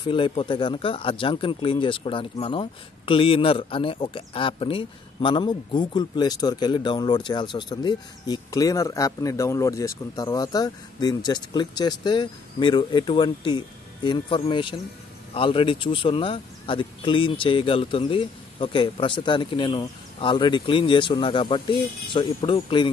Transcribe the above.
Fill అయిపోతే కనుక ఆ జంక్ని క్లీన్ చేసుకోవడానికి మనం క్లీనర్ అనే ఒక యాప్ని మనము గూగుల్ ప్లే స్టోర్కి వెళ్ళి డౌన్లోడ్ చేయాల్సి వస్తుంది. ఈ క్లీనర్ యాప్ని డౌన్లోడ్ చేసుకున్న తర్వాత దీన్ని జస్ట్ క్లిక్ చేస్తే మీరు ఎటువంటి ఇన్ఫర్మేషన్ ఆల్రెడీ చూసున్నా అది క్లీన్ చేయగలుగుతుంది. ఓకే, ప్రస్తుతానికి నేను ఆల్రెడీ క్లీన్ చేసి ఉన్నా కాబట్టి సో ఇప్పుడు క్లీనింగ్.